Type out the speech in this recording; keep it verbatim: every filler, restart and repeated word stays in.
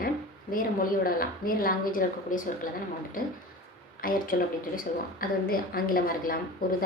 வேறு மொழியோடலாம் வேறு லாங்குவேஜில் இருக்கக்கூடிய சொற்களை தான் நம்ம வந்துட்டு அயற்சொல் அப்படின்னு சொல்லி சொல்லுவோம். அது வந்து ஆங்கிலமாக இருக்கலாம், உருதா.